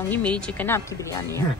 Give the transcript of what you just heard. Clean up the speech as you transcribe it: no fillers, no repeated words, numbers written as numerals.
ये मेरी चिकन है, आपकी बिरयानी है।